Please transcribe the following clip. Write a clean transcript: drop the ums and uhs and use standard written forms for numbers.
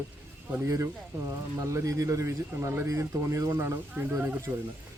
വലിയൊരു നല്ല രീതിയിൽ തോന്നിയത് കൊണ്ടാണ് വീണ്ടും അതിനെക്കുറിച്ച് പറയുന്നത്.